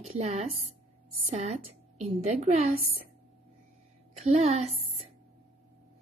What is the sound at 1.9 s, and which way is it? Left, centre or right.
Speech, right.